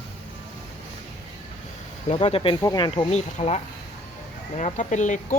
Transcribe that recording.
แล้วก็จะเป็นพวกงานโทมี่ทาคาระ นะครับ ถ้าเป็นเลโก้